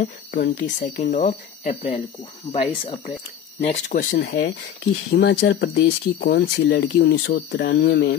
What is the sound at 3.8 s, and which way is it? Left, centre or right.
Speech, left.